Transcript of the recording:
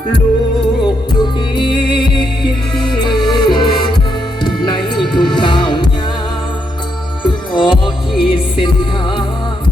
ลูกอยู่ดีกินดี ในทุกก้าวย่าง ขอขีดเส้นทาง